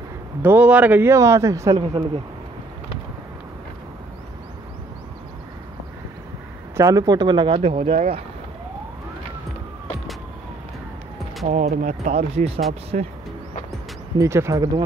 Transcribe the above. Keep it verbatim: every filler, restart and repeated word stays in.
दो बार गई है वहाँ से फिसल फिसल के। चालू पोर्ट में लगा दे, हो जाएगा। और मैं तार उसी हिसाब से नीचे फेंक दूंगा।